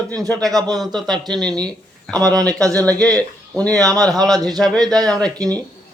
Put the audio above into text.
300 টাকা পর্যন্ত তার টেনে নিই, আমার অনেক কাজে লাগে। উনি আমার হাওলাত হিসাবেই দেয়, আমরা কিনি।